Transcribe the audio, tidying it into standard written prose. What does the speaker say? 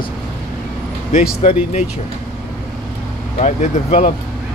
They study nature, right? They develop.